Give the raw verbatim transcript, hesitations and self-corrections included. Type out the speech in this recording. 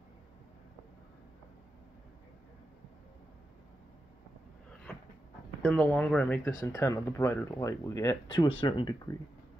And the longer I make this antenna, the brighter the light will get to a certain degree.